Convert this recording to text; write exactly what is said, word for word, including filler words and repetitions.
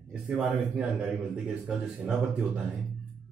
इसके बारे में इतनी जानकारी मिलती है कि इसका जो सेनापति होता है।